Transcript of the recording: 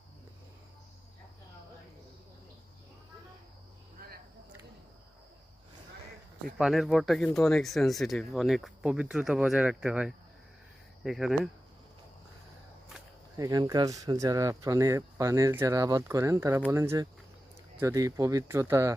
এই পানের বরটা কিন্তু অনেক সেন্সিটিভ, অনেক পবিত্রতা বজায় রাখতে হয় এখানে। এখানকার যারা পানের যারা আবাদ করেন তারা বলেন যে যদি পবিত্রতা